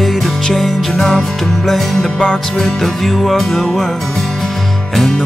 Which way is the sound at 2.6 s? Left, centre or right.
Centre.